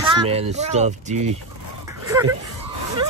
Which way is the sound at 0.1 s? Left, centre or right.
Centre.